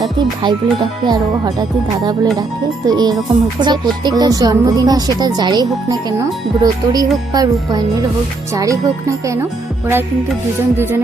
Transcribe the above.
হঠাৎই ভাই বলে ডাকে আর ও হঠাৎই দাদা বলে ডাকে। তো এরকম হচ্ছে ওরা প্রত্যেকটা জন্মদিনে, সেটা যারই হোক না কেন, ব্রতরই হোক বা রূপায়ণের হোক, যারই হোক না কেন, ওরা কিন্তু দুজন দুজনের।